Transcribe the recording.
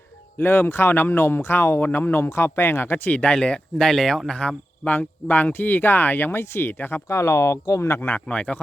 เริ่มเข้าน้ำนมเข้าน้ำนมเข้าแป้งอ่ะก็ฉีดได้แล้วนะครับ บางที่ก็ยังไม่ฉีดนะครับ ก็รอก้มหนักๆหน่อยก็